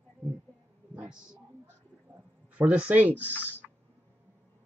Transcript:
Nice. For the Saints.